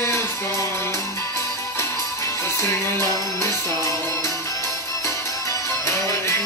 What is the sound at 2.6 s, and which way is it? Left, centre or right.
Music, left.